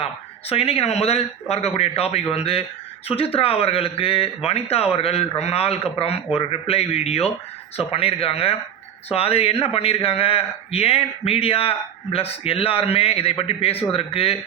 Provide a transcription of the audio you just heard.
So இன்றைக்கி நம்ம முதல் பார்க்கக்கூடிய டாபிக் வந்து சுசித்ரா அவர்களுக்கு வனிதா அவர்கள் ரொம்ப நாளுக்கு அப்புறம் ஒரு reply video so பண்ணியிருக்காங்க. ஸோ அது என்ன பண்ணியிருக்காங்க, ஏன் மீடியா ப்ளஸ் எல்லாருமே இதை பற்றி பேசுவதற்கு